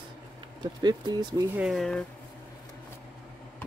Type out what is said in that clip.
The 50s we have.